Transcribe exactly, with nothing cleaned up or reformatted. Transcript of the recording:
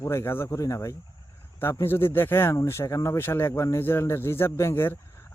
পুরাই গাঁজাখুরি না ভাই? তা আপনি যদি দেখেন, উনিশশো একানব্বই সালে একবার নিউজিল্যান্ডের রিজার্ভ ব্যাংকের।